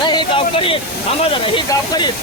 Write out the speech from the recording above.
हे गावकरी, थांबा जरा, ही गावकरी.